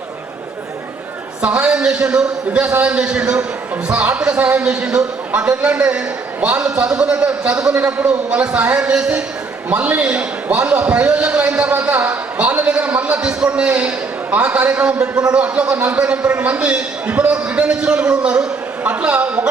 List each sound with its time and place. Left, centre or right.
1.4 s a man's voice: right